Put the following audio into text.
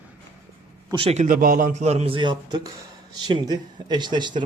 Bu şekilde bağlantılarımızı yaptık. Şimdi eşleştirme.